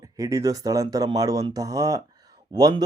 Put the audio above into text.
ಹಿಡಿದು ಸ್ಥಳಾಂತರ ಮಾಡುವಂತಹ ಒಂದು.